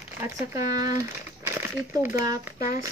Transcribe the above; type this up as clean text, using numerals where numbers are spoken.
At saka ito gatas.